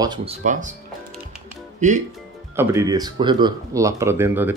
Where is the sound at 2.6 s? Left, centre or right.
Centre.